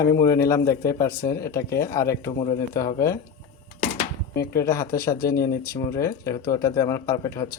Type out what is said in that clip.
আমি মুড়ে নিলাম, দেখতেই পারছেন। এটাকে আর একটু মুড়ে নিতে হবে। আমি একটু এটা হাতের সাহায্যে নিয়ে নিচ্ছি মুড়ে, যেহেতু ওটাতে আমার পারফেক্ট হচ্ছে।